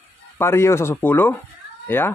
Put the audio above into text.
Vario 110 ya.